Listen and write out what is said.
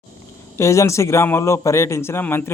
Agency గ్రామాల్లో పర్యటించిన మంత్రి.